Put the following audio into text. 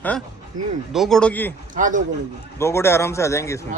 हाँ? दो घोड़ों की? हाँ, दो घोड़ों की। दो घोड़े आराम से आ जाएंगे इसमें।